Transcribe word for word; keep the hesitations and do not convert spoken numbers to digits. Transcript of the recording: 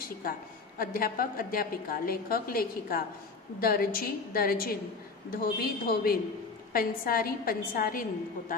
शिक्षिका, अध्यापक अध्यापिका, लेखक लेखिका, दर्जी दर्जिन, धोबी धोबिन, पंसारी पंसारिन होता।